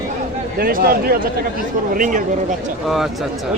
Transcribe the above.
জিনিসটা 2000 টাকা পিস করবো, রিং এর ঘরের বাচ্চা। ও আচ্ছা আচ্ছা।